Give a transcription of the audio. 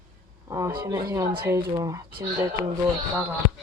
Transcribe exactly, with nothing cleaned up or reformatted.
아, 쉬는 시간 제일 좋아. 침대에 좀 누워있다가.